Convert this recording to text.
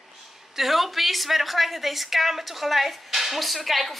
De hulpies werden gelijk naar deze kamer toe geleid. Moesten we kijken of